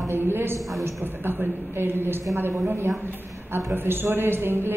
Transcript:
De inglés bajo el esquema de Bolonia a profesores de inglés.